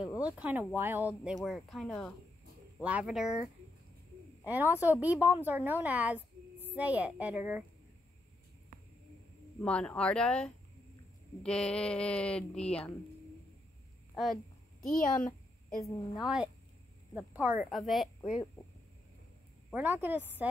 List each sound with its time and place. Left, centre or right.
0.4 s a woman's voice: centre
4.5 s a woman's voice: centre
9.6 s speech: centre
14.1 s a sound: centre
15.8 s a woman's voice: centre
17.1 s speech: centre
19.7 s a woman's voice: centre